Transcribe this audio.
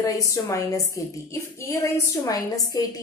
Raised to minus kt. If e raised to minus kt